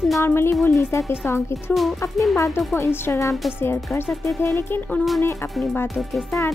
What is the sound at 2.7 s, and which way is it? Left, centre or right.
Speech, left.